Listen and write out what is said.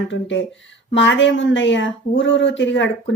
అంటుంటే, మాదేముందయ్యా, ఊరూరు తిరిగి అడుక్కునే.